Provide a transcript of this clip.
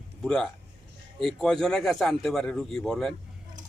বুড়া, এই কয়জনের কাছে আনতে পারে রুগী বলেন?